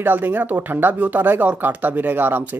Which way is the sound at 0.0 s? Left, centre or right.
Right.